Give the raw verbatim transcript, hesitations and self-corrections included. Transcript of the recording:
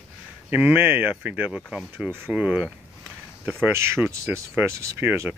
In May, I think they will come to fruit, the first shoots, this first spears up.